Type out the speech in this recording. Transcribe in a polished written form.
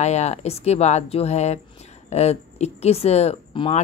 आया। इसके बाद जो है 21 मार्च।